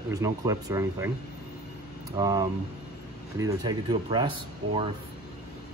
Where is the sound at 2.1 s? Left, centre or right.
Centre.